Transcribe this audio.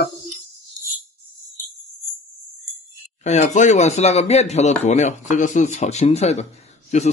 看一下这一碗是那个面条的佐料，这个是炒青菜的，就是。